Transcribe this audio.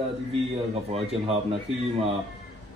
TV gặp vào trường hợp là khi mà.